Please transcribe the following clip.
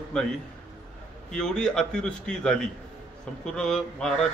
नाही की एवढी अतिवृष्टी झाली संपूर्ण महाराष्ट्र.